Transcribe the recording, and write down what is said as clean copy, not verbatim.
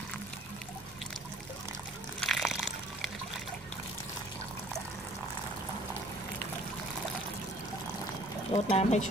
รดน้ำให้